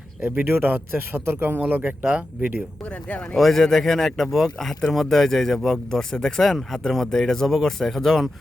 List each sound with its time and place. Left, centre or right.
0.3 s speech: right
2.0 s speech: right
3.3 s speech: centre